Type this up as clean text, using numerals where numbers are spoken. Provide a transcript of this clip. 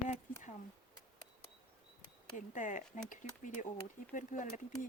แรกที่ทำ เห็นแต่ในคลิปวิดีโอที่เพื่อนๆและพี่ๆ